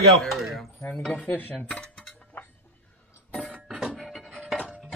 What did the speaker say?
We go. There we go. Time to go fishing.